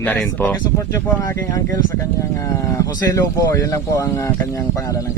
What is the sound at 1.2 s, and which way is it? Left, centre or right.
Speech, left.